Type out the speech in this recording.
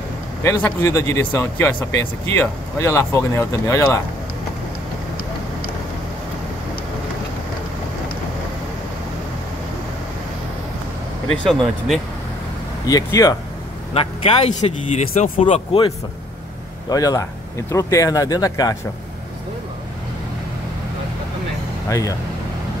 Pega essa cruzeira da direção aqui, ó, essa peça aqui, ó. Olha lá a folga nela também, olha lá. Impressionante, né? E aqui, ó, na caixa de direção furou a coifa. Olha lá, entrou terra dentro da caixa, ó. Aí, ó.